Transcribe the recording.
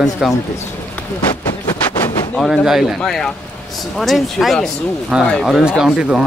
Orange County, Orange Island. Orange Island. হ্যাঁ, orange county তো।